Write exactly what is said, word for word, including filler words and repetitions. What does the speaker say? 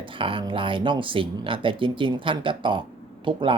ทางลายน่องสิงนะแต่จริงๆท่านก็ตอกทุกลาย